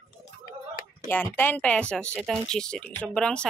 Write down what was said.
Yan, 10 pesos. Itong cheese ring. Sobrang